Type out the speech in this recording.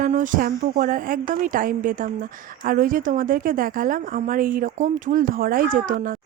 Shampoo করার একদমই time পেতাম না। আর ওই যে তোমাদেরকে দেখালাম, আমার এই রকম চুল ধরাই যেত না।